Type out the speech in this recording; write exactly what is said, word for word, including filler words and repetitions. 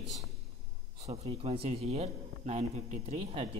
So frequency is here nine fifty-three hertz.